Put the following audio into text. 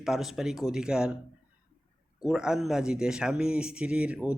পারস্পরিক অধিকার। কুরআন মাজিদে স্বামী স্ত্রীর।